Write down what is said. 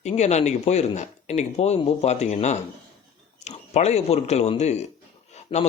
இங்கே நான் இன்றைக்கி போயிருந்தேன். இன்றைக்கி போகும்போது பார்த்தீங்கன்னா பழைய பொருட்கள் வந்து நம்ம.